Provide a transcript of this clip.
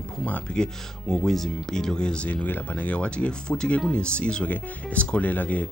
Niphumaphi ke ngokwezimpilo ke zenu ke laphana ke. Wathi ke futhi ke kunesizwe ke esikholela ke.